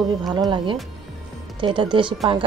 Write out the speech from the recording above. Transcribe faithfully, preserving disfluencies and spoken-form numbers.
খুবই ভালো লাগে। তো এটা দেশি পাঙ্গাস।